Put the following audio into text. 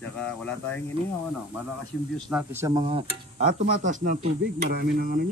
Tsaka wala tayong inihaw, ano. Malakas yung views natin sa mga tumataas ng tubig. Marami ng ano.